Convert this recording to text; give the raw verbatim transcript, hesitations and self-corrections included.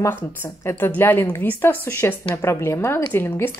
Промахнуться. Это для лингвистов существенная проблема, где лингвисты